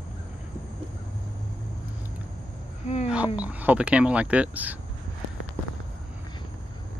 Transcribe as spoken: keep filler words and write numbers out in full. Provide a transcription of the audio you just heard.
Hmm. Hold the camera like this.